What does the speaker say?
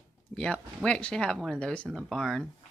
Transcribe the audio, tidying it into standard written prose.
Yep, we actually have one of those in the barn.